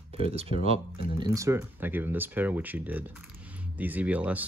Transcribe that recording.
Pair this pair up and then insert. That gave him this pair, which he did. The ZVLS